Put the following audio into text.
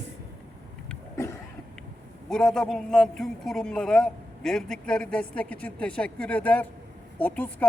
Burada bulunan tüm kurumlara verdikleri destek için teşekkür eder. 30